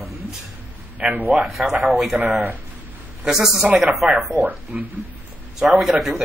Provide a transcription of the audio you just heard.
And what? How the hell are we gonna... Because this is only gonna fire forward. Mm-hmm. So how are we gonna do this?